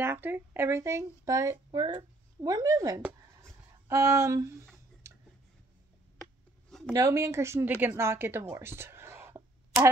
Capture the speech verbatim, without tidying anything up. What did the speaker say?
After everything, but we're we're moving. Um, no, me and Christian did get, not get divorced.